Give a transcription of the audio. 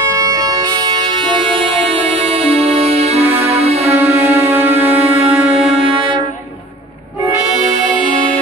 (no speech)